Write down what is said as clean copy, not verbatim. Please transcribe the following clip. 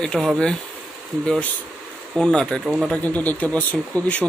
এটা হবে ভিউয়ার্স ওড়নাটা, এটা ওড়নাটা কিন্তু দেখতে পাচ্ছেন খুবই সুন্দর।